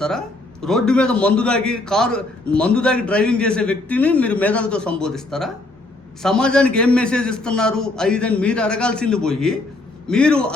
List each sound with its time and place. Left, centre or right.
0.0 s a man's voice: centre